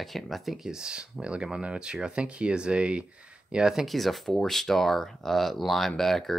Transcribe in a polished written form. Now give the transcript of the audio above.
I think he's, let me look at my notes here. I think he is I think he's a 4-star linebacker.